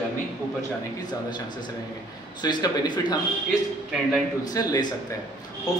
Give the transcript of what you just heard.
Journey ऊपर जाने की ज़्यादा चांसेस रहेंगे। सो इसका बेनिफिट हम इस trend line tool से ले सकते हैं।